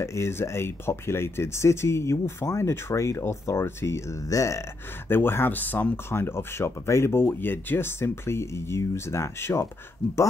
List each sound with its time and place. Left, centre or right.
0.0 s speech: left
5.1 s speech: left